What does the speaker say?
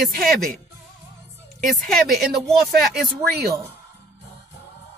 It's heavy. It's heavy, and the warfare is real.